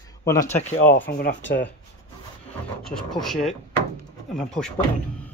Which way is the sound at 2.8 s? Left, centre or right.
Centre.